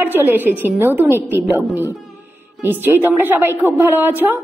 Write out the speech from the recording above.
চলে এসেছি নতুন একটি ব্লগ নিয়ে। নিশ্চয়ই তোমরা সবাই খুব ভালো আছো।